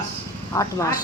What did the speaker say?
8 মাস।